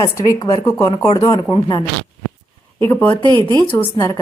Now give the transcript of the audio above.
First week వరకు కొనకూడదు అనుకుంటున్నాను. ఇకపోతే ఇది చూస్తున్నారు.